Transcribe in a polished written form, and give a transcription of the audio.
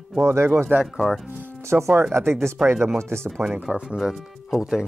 Well, there goes that car. So far, I think this is probably the most disappointing car from the whole thing.